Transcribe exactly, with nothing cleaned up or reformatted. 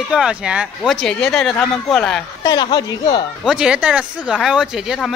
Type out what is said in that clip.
多少钱？我姐姐带着他们过来，带了好几个，我姐姐带了四个，还有我姐姐他们。